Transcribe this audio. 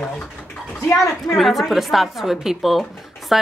Ziana, come here. We need to put a stop to it, people.